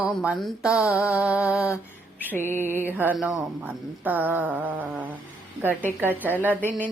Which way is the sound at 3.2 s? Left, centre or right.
Centre.